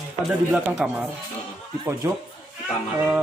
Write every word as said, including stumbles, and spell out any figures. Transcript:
Ada di belakang kamar, di pojok. Kamar.